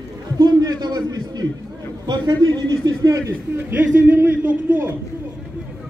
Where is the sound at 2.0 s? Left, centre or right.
Right.